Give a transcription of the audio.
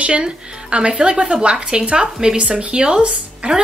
I feel like with a black tank top, maybe some heels. I don't know.